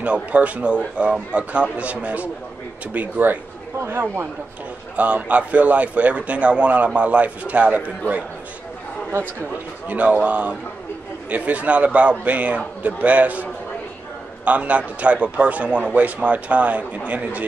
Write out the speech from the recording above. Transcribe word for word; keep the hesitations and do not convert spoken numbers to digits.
You know, personal um, accomplishments to be great. Oh, how wonderful. Um, I feel like for everything I want out of my life is tied up in greatness. That's good. You know, um, if it's not about being the best, I'm not the type of person want to waste my time and energy.